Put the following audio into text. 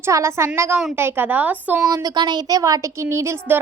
చాలా సన్నగా ఉంటాయి కదా, సో అందుకనైతే వాటికి నీడిల్స్.